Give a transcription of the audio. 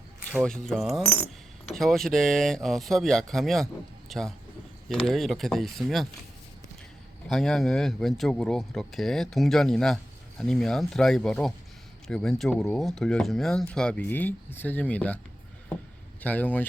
샤워실 수전. 샤워실에 수압이 약하면, 자, 얘를 이렇게 돼 있으면 방향을 왼쪽으로 이렇게 동전이나 아니면 드라이버로 왼쪽으로 돌려주면 수압이 세집니다. 자, 이런 건.